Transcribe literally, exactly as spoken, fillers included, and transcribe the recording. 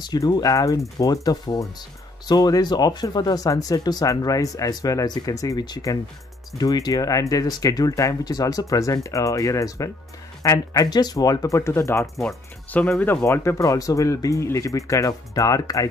You do have in both the phones. So there's option for the sunset to sunrise as well, as you can see, which you can do it here, and there's a scheduled time which is also present uh, here as well. And adjust wallpaper to the dark mode. So maybe the wallpaper also will be a little bit kind of dark, I